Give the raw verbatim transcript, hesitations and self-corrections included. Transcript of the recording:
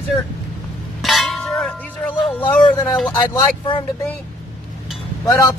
These are, these are, these are a little lower than I, I'd like for them to be, but I'll